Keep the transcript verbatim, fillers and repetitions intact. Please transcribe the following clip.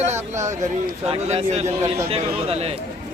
आपला घरी सर्वजण नियोजन करतात बरोबर. झाले.